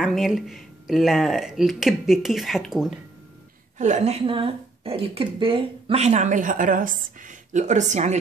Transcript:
نعمل الكبة كيف حتكون. هلا نحن الكبة ما حنعملها قراص، القرص يعني.